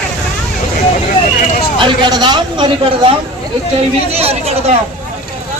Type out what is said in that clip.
అరికడదాం, అరికడదాం, హెచ్ఐవిని అరికడదాం.